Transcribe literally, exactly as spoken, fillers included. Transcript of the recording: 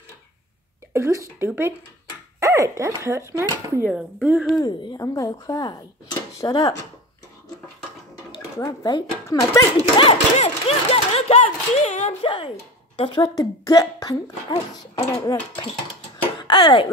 Are you stupid? Hey, that hurts my feelings. Boo-hoo. I'm gonna cry. Shut up. Do you want to fight? Come on, fight me! Ah, yes, you got it. Okay, I'm sorry. That's what the get punk. I, I don't like pink. Alright.